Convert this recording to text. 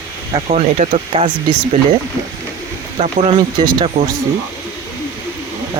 এখন এটা তো কাচ ডিসপ্লে, তারপর আমি চেষ্টা করছি।